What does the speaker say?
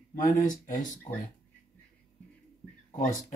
Minus x square cos.